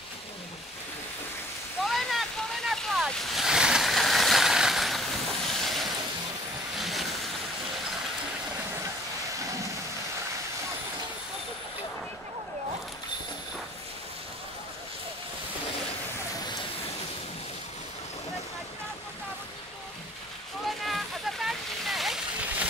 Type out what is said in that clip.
Kolena, kolena tlač. Tak, chvilku se podívejte nahoru, jo? Tlač máš prázdnou závodníku. Kolena a zatáčíme, hezký.